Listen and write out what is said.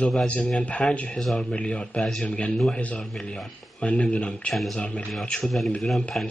بعضی می‌گن 5000 میلیارد، بعضی می‌گن 9000 میلیارد. من نمی‌دونم چند هزار میلیارد شد، ولی می‌دونم.